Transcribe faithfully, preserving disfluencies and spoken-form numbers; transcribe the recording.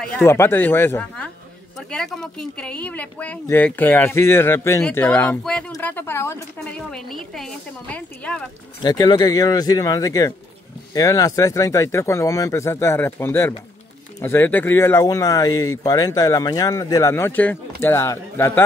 Tu papá te dijo eso. Ajá. Porque era como que increíble, pues. De que así de repente, que todo fue de un rato para otro que usted me dijo, venite en este momento y ya va. Es que lo que quiero decir, hermano, es que eran las tres treinta y tres cuando vamos a empezar a responder, va. O sea, yo te escribí a la una y cuarenta de la mañana, de la noche, de la, la tarde.